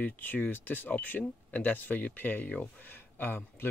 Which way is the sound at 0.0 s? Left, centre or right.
Left.